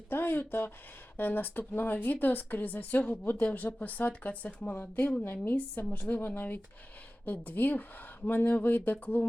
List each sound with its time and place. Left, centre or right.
0.1 s speech: left